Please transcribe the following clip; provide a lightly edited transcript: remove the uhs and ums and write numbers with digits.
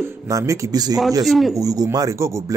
Na make e be say yes, you go marry, God go bless.